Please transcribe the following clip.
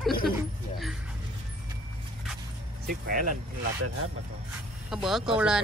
Dạ. Sức khỏe lên là trên hết mà cô. Hôm bữa cô lên.